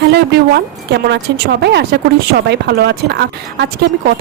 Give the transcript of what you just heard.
Hello everyone, কেমন আছেন সবাই? আশা করি সবাই ভালো আছেন। আজকে আমি কথা